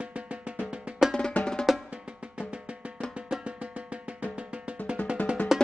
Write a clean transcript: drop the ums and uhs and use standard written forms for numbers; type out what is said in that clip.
(no speech)